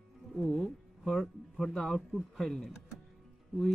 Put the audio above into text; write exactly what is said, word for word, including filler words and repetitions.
O for, for the output file name. We.